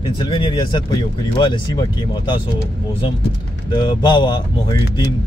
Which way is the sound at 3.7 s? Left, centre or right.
Centre.